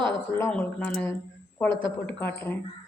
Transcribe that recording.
அதை ஃபுல்லாக உங்களுக்கு நான் கோலத்தை போட்டு காட்டுறேன்.